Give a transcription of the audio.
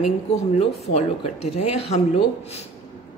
को हम लोग फॉलो करते रहें। हम लोग।